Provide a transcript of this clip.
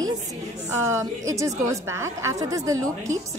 It just goes back. After this, the loop keeps